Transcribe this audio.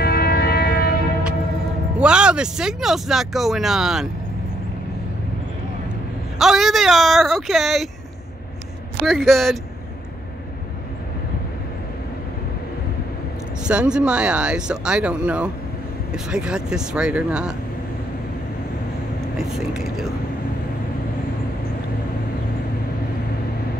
Wow, the signal's not going on. Oh, here they are. Okay. We're good. Sun's in my eyes, so I don't know if I got this right or not. I think I do.